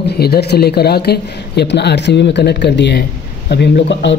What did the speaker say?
इधर से लेकर आके ये अपना RCB में कनेक्ट कर दिए हैं। अभी हम लोग का।